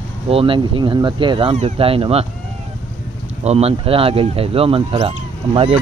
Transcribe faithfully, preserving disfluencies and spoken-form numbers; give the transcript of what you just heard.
ओम ऐं ह्रीं हनुमते रामदूताय नमः। और मंथरा आ गई है, लो मंथरा हमारे।